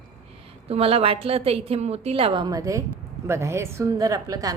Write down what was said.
तुम्हाला वाटलं तर इथे मोती लावामध्ये. बघा, हे सुंदर आपलं कान.